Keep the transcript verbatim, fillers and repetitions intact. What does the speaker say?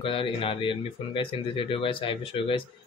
Color in our Realme phone guys. In this video guys, I will show you guys.